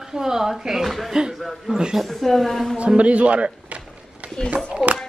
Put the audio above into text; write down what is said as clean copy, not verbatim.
Cool, okay. So then Somebody's water. Piece 4.